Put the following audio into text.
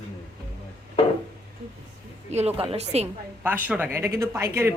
Yellow colour same. 500 টাকা। এটা কিন্তু পাইকারি।